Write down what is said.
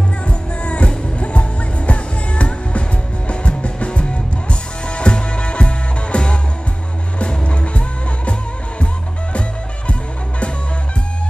Number 9. Come on, let's rock out.